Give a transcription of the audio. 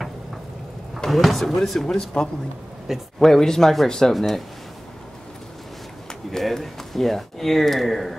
What is it? What is it? What is bubbling? It's, wait, we just microwave soap, Nick. You did? Yeah. Here.